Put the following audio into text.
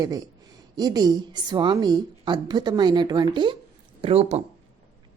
ఇది స్వామి అద్భుతమైనటువంటి రూపం.